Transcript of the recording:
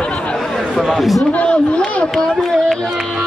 Vamos lá, família!